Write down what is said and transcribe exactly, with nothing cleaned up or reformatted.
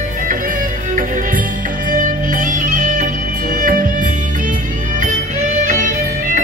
(no speech)